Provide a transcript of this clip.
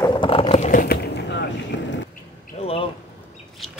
Hello.